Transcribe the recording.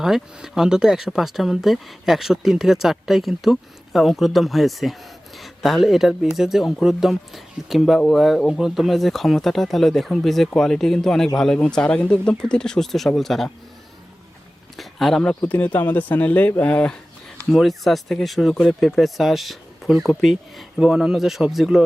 হয়, অন্তত 105টার মধ্যে 103 থেকে 4টাই কিন্তু অঙ্কুরোদ্গম হয়েছে। তাহলে এটার বীজের যে অঙ্কুরোদ্গম কিংবা অঙ্কুরোদ্গমের যে ক্ষমতাটা, তাহলে দেখুন বীজের কোয়ালিটি কিন্তু অনেক ভালো এবং চারা কিন্তু একদম প্রতিটা সুস্থ সবল চারা। আর আমরা প্রতিনিয়ত আমাদের চ্যানেলে মরিচ চাষ থেকে শুরু করে পেঁপে চাষ, ফুলকপি এবং অন্যান্য যে সবজিগুলো।